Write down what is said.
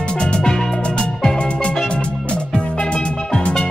(no speech)